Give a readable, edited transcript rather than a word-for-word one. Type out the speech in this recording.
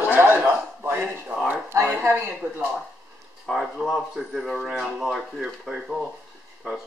It's over by any shot. Are you having a good life? I'd love to get around like you people, but